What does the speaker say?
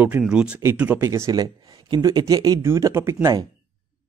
Growth in roots, এইটো topic আছিলে। কিন্তু এতিয়া এই দুয়োটা টপিক নাই।